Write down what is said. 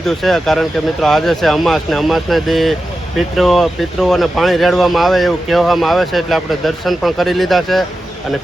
છે, કારણ કે મિત્રો આજે છે અમાસ ને અમાસના દી પિતૃઓને પાણી રેડવામાં આવે એવું કહેવામાં આવે છે, એટલે આપણે દર્શન પણ કરી લીધા છે અને.